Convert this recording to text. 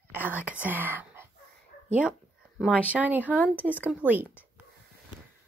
Alakazam. Yep, my shiny hunt is complete.